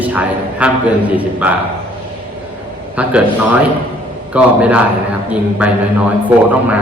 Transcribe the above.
ใช้ห้ามเกิน 40 บาร์ ถ้าเกิดน้อยก็ไม่ได้นะครับ ยิงไปน้อยๆ flow ต้องมา